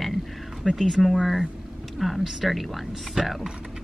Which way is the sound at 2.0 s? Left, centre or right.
Centre.